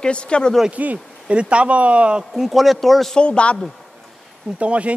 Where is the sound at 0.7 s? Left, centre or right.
Right.